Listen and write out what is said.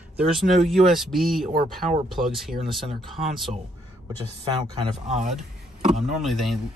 There's no USB or power plugs here in the center console, which I found kind of odd. Normally they